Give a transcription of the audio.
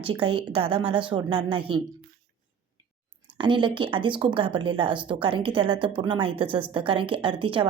जी काही दादा मला सोडणार नाही. आणि लकी आधीच खूप घाबरलेला असतो, कारण की त्याला तर पूर्ण माहीतच असतं, कारण की आरतीच्या.